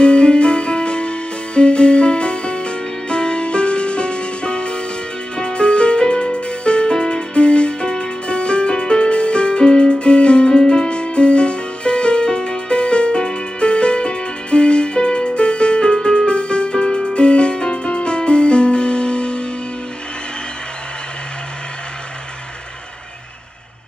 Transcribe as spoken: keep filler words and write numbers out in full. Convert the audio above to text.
(no speech)